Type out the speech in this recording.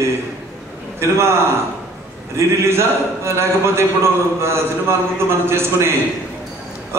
Cinema రీ రిలీజా లేకపోతే ఇప్పుడు సినిమాల ముందు మనం చేసుకునే.